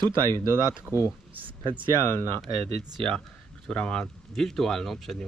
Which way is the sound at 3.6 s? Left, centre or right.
Centre.